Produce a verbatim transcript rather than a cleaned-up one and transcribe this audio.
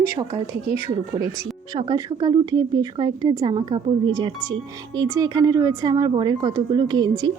সকাল থেকেই শুরু করেছি। সকাল সকাল উঠে বেশ কয়েকটা জামা কাপড় ভেজাচ্ছি। এই যে এখানে রয়েছে আমার বরের কতগুলো গেঞ্জি।